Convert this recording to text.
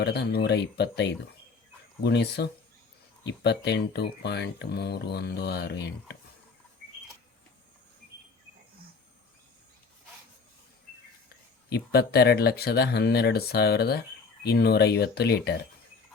125 ಗುಣಿಸು 28.3168. 22,12,250 ಲೀಟರ್.